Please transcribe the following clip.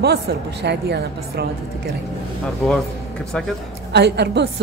Buvo svarbu šią dieną pasirodyti gerai? Ar buvo, kaip sakėt? Ar buvo